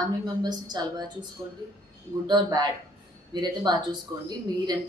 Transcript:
Family మెంబర్స్ని చాలా బాగా చూసుకోండి. Good or bad మీరైతే బాగా చూసుకోండి. మీరెంత.